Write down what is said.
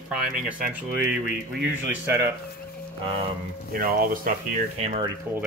Priming, essentially, we usually set up, you know, all the stuff here. Cam already pulled